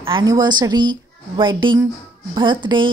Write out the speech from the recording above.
Anniversary, wedding, birthday.